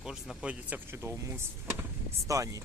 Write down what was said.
Також знаходяться в чудовому стані.